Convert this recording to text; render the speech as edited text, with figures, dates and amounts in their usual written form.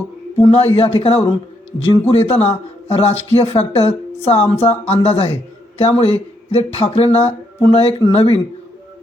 पुन्हा या ठिकाणावरून जिंकून येताना राजकीय फॅक्टरचा आमचा अंदाज आहे. त्यामुळे इथे ठाकरेंना पुन्हा एक नवीन.